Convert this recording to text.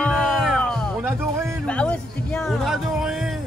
On adorait, nous. Bah ouais, c'était bien. On a adoré.